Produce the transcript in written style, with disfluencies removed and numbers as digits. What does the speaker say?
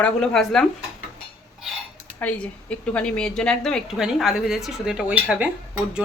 বড়াগুলো ভাজলাম। আর এই যে একটুখানি মেয়ের জন্য একদম একটুখানি আলু ভেজেছি, শুধু এটা ওই খাবে, ওর জন্য।